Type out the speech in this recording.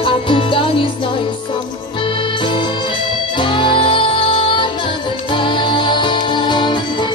А куда, не знаю сам.